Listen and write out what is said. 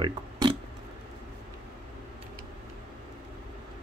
Like.